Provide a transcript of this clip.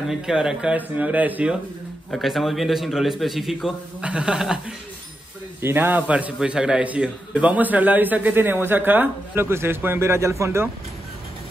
Me quedar acá, estoy muy agradecido. Acá estamos viendo sin rol específico. Y nada, parce, pues agradecido. Les voy a mostrar la vista que tenemos acá. Lo que ustedes pueden ver allá al fondo.